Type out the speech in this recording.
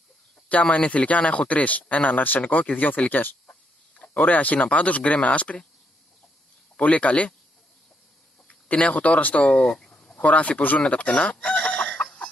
Και άμα είναι θηλυκιά να έχω τρεις, έναν αρσενικό και δύο θηλυκές. Ωραία χίνα πάντως, γκρι με άσπρη. Πολύ καλή. Την έχω τώρα στο χωράφι που ζουν τα πτηνά.